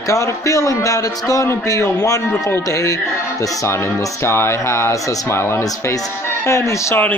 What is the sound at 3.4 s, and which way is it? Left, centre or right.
Speech, left.